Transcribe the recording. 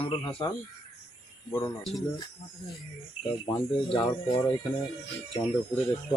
কামরুল হাসান বরুণা। ছিল। তা বাঁধে যাওয়ার পর এখানে চন্দ্রপুরের একটু।